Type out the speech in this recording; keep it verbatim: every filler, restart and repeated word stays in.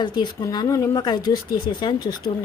తీసుకున్నాను. నిమ్మకాయ జ్యూస్ తీసేసాను, చూస్తూ.